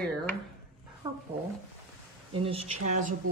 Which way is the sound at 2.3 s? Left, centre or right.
Centre.